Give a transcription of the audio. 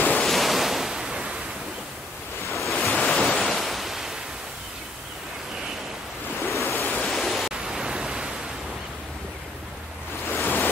(no speech)